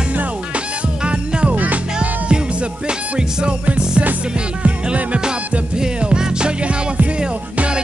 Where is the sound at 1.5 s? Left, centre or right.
Right.